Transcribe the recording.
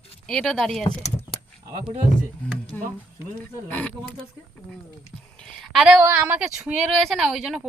এটাও দাঁড়িয়ে আছে। আবার কোথায় হচ্ছে? আরে ও আমাকে ছুঁয়ে রয়েছে না, ওই জন্য।